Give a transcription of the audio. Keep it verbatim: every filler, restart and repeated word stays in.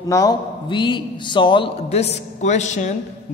Now we solve this question.